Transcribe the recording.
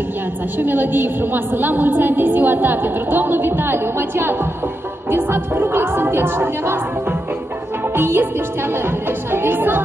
Viața și o melodie frumoasă, la mulți ani de ziua ta, pentru domnul Vitaliu, omagiat. Din sat Cruglic sunteți și dumneavoastră. Din Izbiște alături, așa, din sat.